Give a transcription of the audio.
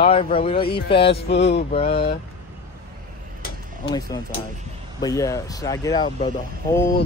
All right, bro, we don't eat fast food, bro. Only sometimes. But yeah, should I get out, bro? The whole